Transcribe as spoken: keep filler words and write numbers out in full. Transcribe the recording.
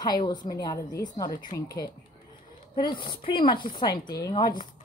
Talisman out of this, not a trinket. But it's pretty much the same thing. I just